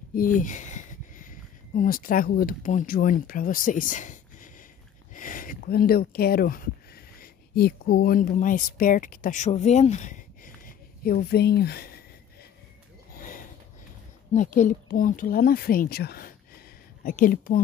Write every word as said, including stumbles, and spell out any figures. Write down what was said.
E vou mostrar a rua do ponto de ônibus pra vocês. Quando eu quero ir com o ônibus mais perto, que tá chovendo, eu venho naquele ponto lá na frente, ó. Aquele ponto.